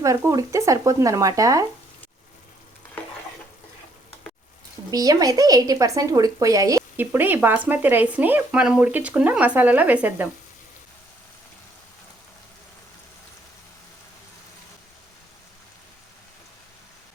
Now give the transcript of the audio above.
వరకు ఉడికితే సరిపోతుందన్నమాట. బియ్యం అయితే 80% ఉడికిపోయాయి. ఇప్పుడు ఈ బాస్మతి రైస్ని మనం ఉడికించుకున్న మసాలాలో వేసేద్దాం.